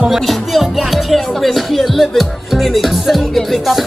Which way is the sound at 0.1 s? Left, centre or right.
Centre.